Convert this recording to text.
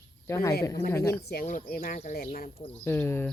เจ้าหายเพิ่น มันได้ยินเสียงรถเอมาก็แล่นมานำก้น เออ